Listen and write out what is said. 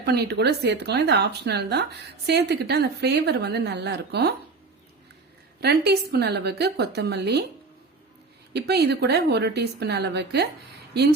பண்ணிட்டு கூட சேர்த்துக்கலாம், இது ஆப்ஷனல் தான். சேர்த்துக்கிட்டு அந்த ஃப்ளேவர் வந்து நல்லா இருக்கும். 2 டீஸ்பூன் அளவுக்கு கொத்தமல்லி. இப்போ இது கூட 1 டீஸ்பூன் அளவுக்கு இஞ்சி.